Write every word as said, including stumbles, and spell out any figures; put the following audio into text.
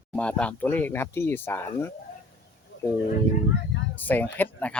มาตามตัวเลขนะครับที่ศาล ปู่ แสงเพชรนะครับ